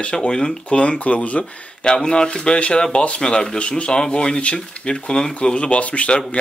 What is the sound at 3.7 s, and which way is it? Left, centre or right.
Speech, left.